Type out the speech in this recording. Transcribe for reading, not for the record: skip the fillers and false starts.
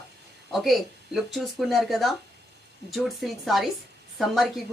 Okay, look చూసుకున్నారు కదా, jute silk saris సమ్మర్కి.